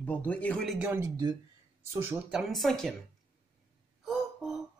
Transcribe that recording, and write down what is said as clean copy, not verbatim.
Bordeaux est relégué en Ligue 2. Sochaux termine 5e.